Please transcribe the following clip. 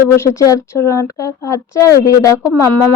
বসেছি আর ছোটো নাটকা খাচ্ছে। আর এদিকে দেখো মাম্মা।